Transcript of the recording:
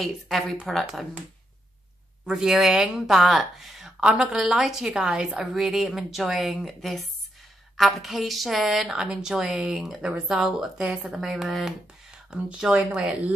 Hates every product I'm reviewing, but I'm not going to lie to you guys, I really am enjoying this application. I'm enjoying the result of this at the moment. I'm enjoying the way it